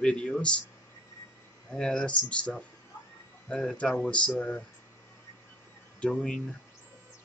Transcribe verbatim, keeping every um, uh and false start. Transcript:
Videos. Yeah, that's some stuff that I was uh, doing.